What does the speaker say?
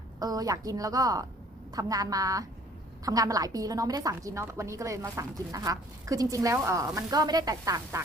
เอออยากกินแล้วก็ทำงานมาหลายปีแล้วเนาะไม่ได้สั่งกินเนาะวันนี้ก็เลยมาสั่งกินนะคะ คือจริง ๆ แล้วมันก็ไม่ได้แตกต่างจาก